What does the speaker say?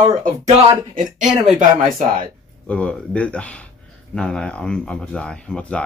Of God and anime by my side. Look, this, no, I'm about to die. I'm about to die.